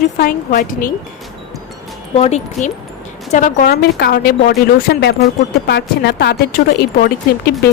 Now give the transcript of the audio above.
Purifying whitening body cream. যারা গরমের কারণে বডি লোশন ব্যবহার করতে পারছে না, তাদের জন্য এই বডি ক্রিমটি।